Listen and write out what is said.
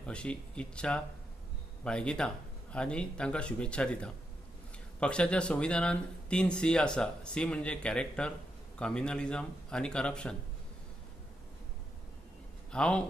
अशी इच्छा बाळगिता आनी तांकां शुभेच्छा दिता. पक्षाच्या संविधानान 3 C आसा. सी म्हणजे कॅरेक्टर, कम्युनलिजम आनी करप्शन. हांव.